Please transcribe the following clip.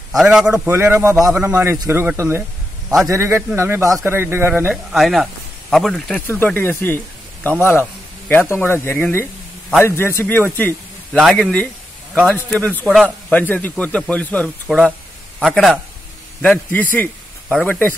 అది కాకుండా పోలేరమ్మ బాపనమ్మ అనే చెరువు గట్టు ఉంది. ఆ చెరువు గట్టుని నమ్మి భాస్కర్ రెడ్డి గారు అనే ఆయన అప్పుడు ట్రస్టులతోటి వేసి కంబాల ఏతం కూడా జరిగింది. అది జేసీబీ వచ్చి లాగింది. కానిస్టేబుల్స్ కూడా పంచాయతీ కోరితే పోలీసు వారు కూడా అక్కడ దాన్ని తీసి పడగొట్టేసి.